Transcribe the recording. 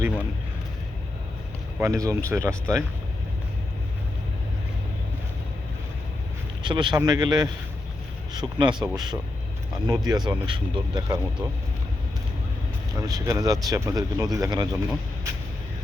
পরিমাণ পানি জমছে রাস্তায়। আসলে সামনে গেলে শুকনো আছে অবশ্য, আর নদী আছে অনেক সুন্দর দেখার মতো। আমি সেখানে যাচ্ছি আপনাদেরকে নদী দেখানোর জন্য।